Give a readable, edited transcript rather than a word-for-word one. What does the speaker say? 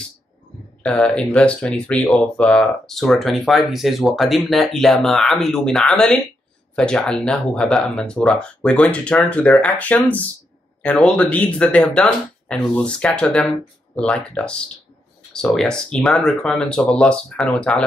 In verse 23 of Surah 25, he says, وَقَدِمْنَا إِلَى مَا عَمِلُوا مِنْ عَمَلٍ فَجَعَلْنَاهُ هَبَاءً مَنْثُورًا. We're going to turn to their actions and all the deeds that they have done, and we will scatter them like dust. So yes, Iman requirements of Allah subhanahu wa ta'ala.